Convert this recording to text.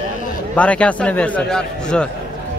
Barakasini bersin. Zo'r.